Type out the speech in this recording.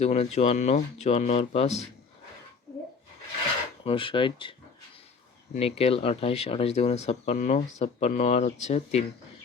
দুগুণে 54, 54 আর 5 59। নিকেল 28, 28 দুগুণে 56, 56 আর হচ্ছে 3।